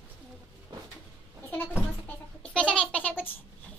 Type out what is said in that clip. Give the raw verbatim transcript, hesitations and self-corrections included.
इसके अंदर कुछ हो सकता है, सब स्पेशल है, स्पेशल कुछ।